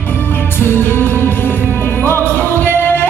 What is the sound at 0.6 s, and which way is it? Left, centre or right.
Music, left.